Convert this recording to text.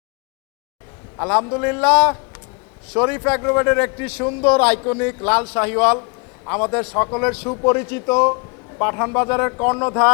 আলহামদুলিল্লাহ, শরীফ অ্যাগ্রোভেটের একটি সুন্দর আইকনিক লাল শাহিওয়াল, আমাদের সকলের সুপরিচিত পাঠান বাজারের কর্ণধার।